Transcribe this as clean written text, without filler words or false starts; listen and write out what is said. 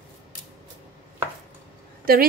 The